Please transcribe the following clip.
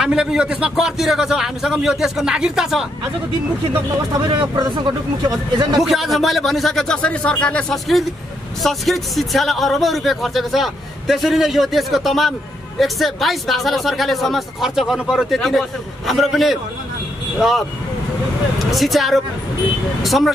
हामीले पनि यो देशमा कर तिरेको छ, हामीसँग पनि यो देशको नागरिकता छ। आजको दिन मुख्य नग्न अवस्था भएर यो प्रदर्शन गर्नुको मुख्य एजेन्डा मुख्य आज मैले भनिसकेँ, जसरी सरकारले संस्कृत शिक्षालाई अरबौँ रुपियाँ खर्चेको छ, त्यसरी नै यो देशको तमाम 122 भाषालाई सरकारले समस्त खर्च गर्नु पर्यो। त्यति नै हाम्रो पनि शिक्षाहरू संरक्षण।